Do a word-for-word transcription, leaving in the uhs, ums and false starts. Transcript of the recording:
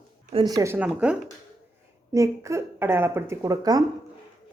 അതിനുശേഷം നമുക്ക് നെക്ക് അടയാളപ്പെടുത്തി കൊടുക്കാം.